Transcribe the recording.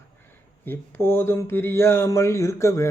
எப்போதும் பிரியாமல் இருக்க வேண்டும்.